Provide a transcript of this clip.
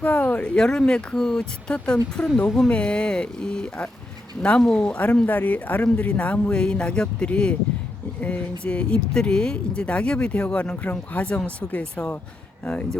여름에 그 짙었던 푸른 녹음에 이 나무 아름드리 나무의 이 낙엽들이 이제 잎들이 이제 낙엽이 되어가는 그런 과정 속에서 이제.